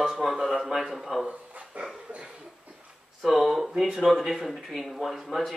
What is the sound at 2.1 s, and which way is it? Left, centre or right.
Cough, right.